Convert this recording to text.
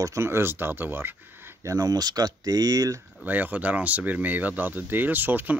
Sortun öz dadı var. Yəni o muskat deyil və yaxud hər hansı bir meyvə dadı deyil, sortun.